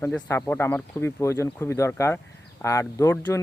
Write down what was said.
আপনাদের সাপোর্ট আমার খুবই প্রয়োজন, খুবই দরকার। আর ধৈর্য।